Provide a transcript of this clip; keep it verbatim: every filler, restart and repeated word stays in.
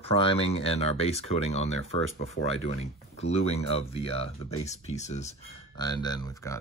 Priming and our base coating on there first before I do any gluing of the, uh, the base pieces. And then we've got